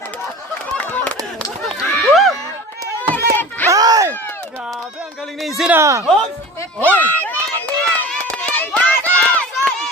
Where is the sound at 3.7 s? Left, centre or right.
Right.